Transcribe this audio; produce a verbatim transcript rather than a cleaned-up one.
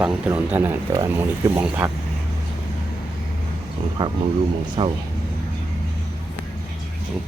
ฝั่งถนนท่านั้นแต่ว่าหมองนี้คือหมองพัก หมองพักหมองอยู่หมองเศร้า